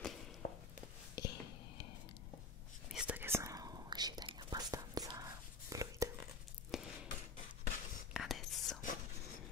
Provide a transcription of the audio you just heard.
E visto che sono uscita in abbastanza fluida, adesso.